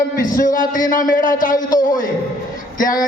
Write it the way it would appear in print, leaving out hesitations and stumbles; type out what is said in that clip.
શિવરાત્રીના મેળા ચાલતો હોય ત્યારે.